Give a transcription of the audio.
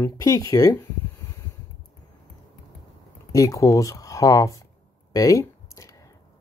PQ equals half B.